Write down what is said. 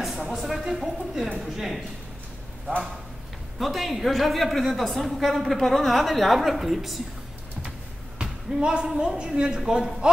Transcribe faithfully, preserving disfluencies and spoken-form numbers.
Você vai ter pouco tempo, gente. Tá? Então tem, eu já vi a apresentação que o cara não preparou nada, ele abre o Eclipse, me mostra um monte de linha de código.